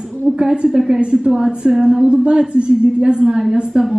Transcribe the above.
У Кати такая ситуация, она улыбается, сидит, я знаю, я с тобой.